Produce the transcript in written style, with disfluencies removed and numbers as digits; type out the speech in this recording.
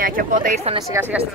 Και οπότε ήρθανε σιγά σιγά στην